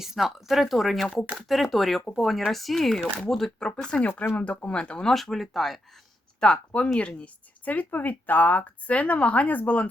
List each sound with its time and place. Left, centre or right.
0.0 s speech: centre
4.4 s speech: left
5.0 s speech: centre
6.4 s speech: centre
7.6 s speech: left